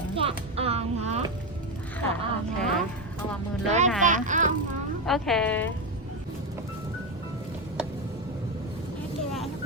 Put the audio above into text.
แกะออกนะ ค่ะ โอเคระวังมือเลอะนะ แกะออกนะ โอเค แกะ